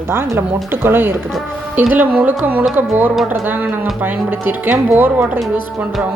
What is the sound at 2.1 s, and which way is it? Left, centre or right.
A woman's voice, right.